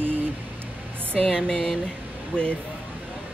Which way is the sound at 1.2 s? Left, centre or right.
Centre.